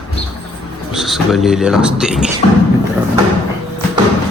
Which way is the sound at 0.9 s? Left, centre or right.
Centre.